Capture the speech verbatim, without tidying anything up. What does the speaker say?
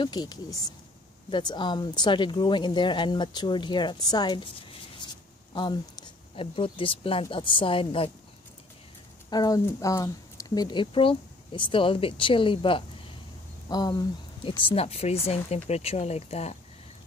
Keikis that's um started growing in there and matured here outside. Um, I brought this plant outside like around um, mid-April. It's still a little bit chilly, but um, it's not freezing temperature like that.